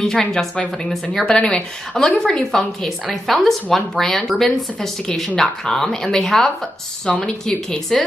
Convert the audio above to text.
Me trying to justify putting this in here, but anyway, I'm looking for a new phone case and I found this one brand, urbansophistication.com, and they have so many cute cases.